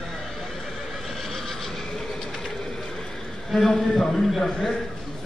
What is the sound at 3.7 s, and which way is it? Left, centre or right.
A man's voice, centre.